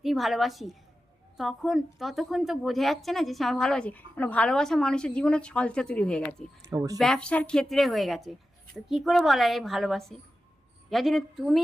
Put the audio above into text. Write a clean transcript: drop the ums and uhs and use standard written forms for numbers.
ভালোবাসি, ততক্ষণ তো বোঝা যাচ্ছে না যে সে আমার ভালোবাসে। মানে ভালোবাসা মানুষের জীবনে ছলচাতুরি হয়ে গেছে, অবশ্যই। ব্যবসার ক্ষেত্রে হয়ে গেছে। তো কী করে বলা যায় ভালোবাসে? যার জন্য তুমি।